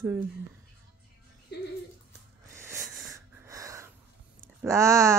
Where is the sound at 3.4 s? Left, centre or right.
Centre.